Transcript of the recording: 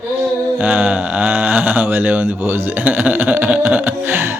భలే ఉంది పోజు.